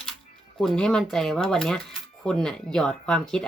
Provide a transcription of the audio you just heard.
คุณให้มั่นใจเลยว่าวันนี้คุณน่ะหยอดความคิด